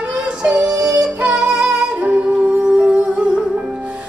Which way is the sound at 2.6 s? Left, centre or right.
Right.